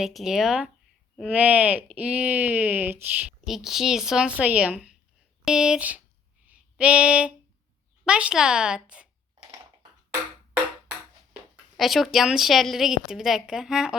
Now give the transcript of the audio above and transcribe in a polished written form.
Bekliyor. Ve 3, 2, son sayım. 1 ve başlat. Ay, çok yanlış yerlere gitti. Bir dakika. Ha.